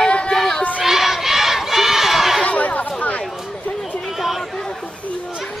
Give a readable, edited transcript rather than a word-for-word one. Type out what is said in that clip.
游戏。